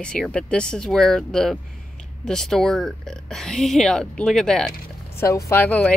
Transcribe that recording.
Here, but this is where the store, yeah, look at that. So 508.